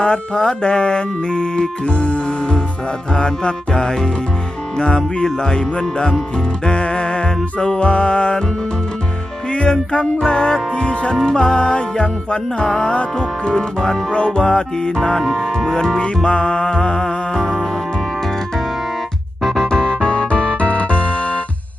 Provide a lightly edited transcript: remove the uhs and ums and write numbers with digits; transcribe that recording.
ดผาแดงนี่คือสถานพักใจ งามวิไลเหมือนดังถิ่นแดนสวรรค์ เพียงครั้งแรกที่ฉันมายังฝันหาทุกคืนวันเพราะว่าที่นั่นเหมือนวิมาน